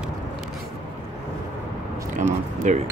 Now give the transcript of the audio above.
Come on, there you go.